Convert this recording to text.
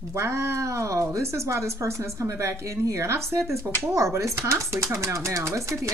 Wow, this is why this person is coming back in here. And I've said this before, but it's constantly coming out now. Let's get the